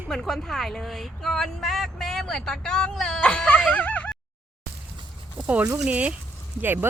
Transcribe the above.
เหมือนคนถ่ายเลย งอนมากแม่เหมือนตากล้องเลย โอ้โห ลูกนี้ ใหญ่เบ้อ